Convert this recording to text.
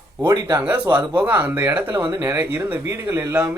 ஓடிட்டாங்க. ஸோ அது போக அந்த இடத்துல வந்து நிறைய இருந்த வீடுகள் எல்லாமே.